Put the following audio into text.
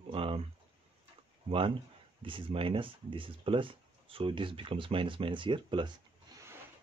1, this is minus, this is plus, so this becomes minus minus here plus.